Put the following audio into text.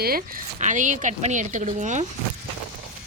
அதையும் கட் பண்ணி எடுத்துக்கிடுவோம்.